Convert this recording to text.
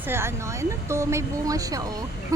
Sa ano to, may bunga siya oh.